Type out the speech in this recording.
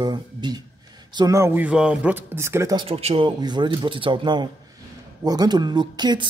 B. So now we've brought the skeletal structure, we've already brought it out. Now we're going to locate.